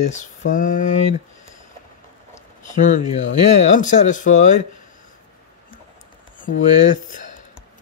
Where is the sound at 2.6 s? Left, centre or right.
Left.